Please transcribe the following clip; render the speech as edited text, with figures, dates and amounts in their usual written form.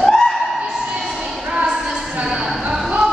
Путешествий, красная страна.